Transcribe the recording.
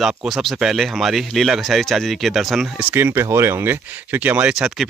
आपको सबसे पहले हमारी लीला घसियारी चाची जी के दर्शन स्क्रीन पे हो रहे होंगे, क्योंकि हमारी छत के।